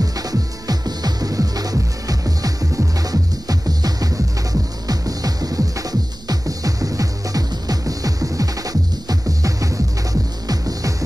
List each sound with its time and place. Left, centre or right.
0.0 s music: right